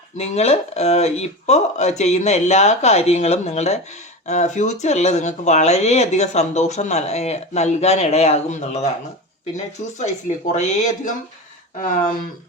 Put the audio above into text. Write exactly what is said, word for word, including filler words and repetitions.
നിങ്ങൾ ഇപ്പോൾ ചെയ്യുന്ന എല്ലാ കാര്യങ്ങളും നിങ്ങളുടെ ഫ്യൂച്ചറിൽ നിങ്ങൾക്ക് വളരെയധികം സന്തോഷം നൽകാനിടയാകും എന്നുള്ളതാണ്. പിന്നെ ചൂസ് വൈസ്ലി, കുറേയധികം.